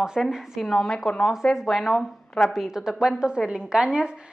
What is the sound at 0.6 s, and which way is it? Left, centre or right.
Speech, centre.